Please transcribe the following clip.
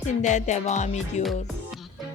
Devam ediyor.